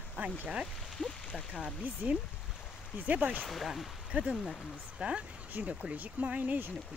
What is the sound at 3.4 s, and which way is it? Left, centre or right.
Speech, centre.